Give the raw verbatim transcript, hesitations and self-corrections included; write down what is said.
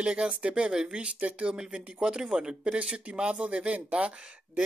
Elegance de Pebble Beach de este dos mil veinticuatro. Y bueno, el precio estimado de venta de